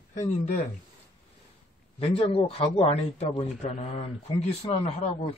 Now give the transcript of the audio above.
팬인데 냉장고 가구 안에 있다 보니까는 공기순환을 하라고.